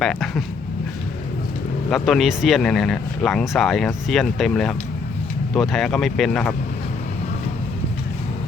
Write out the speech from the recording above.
ปะ แล้วตัวนี้เสี้ยนเนี่ยหลังสายครับเสี้ยนเต็มเลยครับ ตัวแท้ก็ไม่เป็นนะครับ